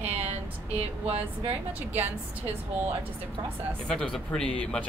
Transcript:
And it was very much against his whole artistic process. In fact, it was a pretty much